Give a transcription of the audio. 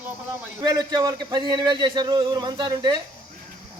వేలు వచ్చే వాళ్ళకి 15,000 చేశారు. ఎవరు మంచారుంటే.